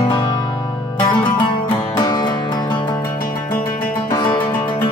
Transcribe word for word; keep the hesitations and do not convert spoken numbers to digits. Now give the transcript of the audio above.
(no speech)